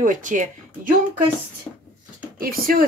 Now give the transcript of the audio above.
Берете емкость и все.